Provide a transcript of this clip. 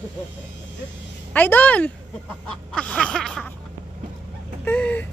Idol!